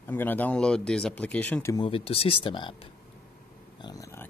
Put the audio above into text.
I'm going to download this application to move it to System App. And I'm going to